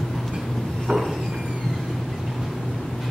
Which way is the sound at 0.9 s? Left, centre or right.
Centre.